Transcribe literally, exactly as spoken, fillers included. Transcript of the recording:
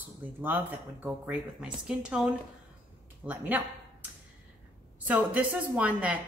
Absolutely love that would go great with my skin tone, let me know. So this is one that